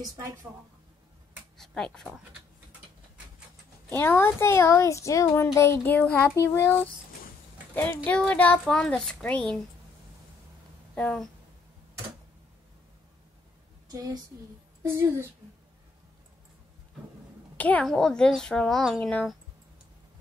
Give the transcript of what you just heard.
Spikefall. Spikefall. You know what they always do when they do Happy Wheels? They do it up on the screen. So. JSE. Let's do this one. Can't hold this for long, you know.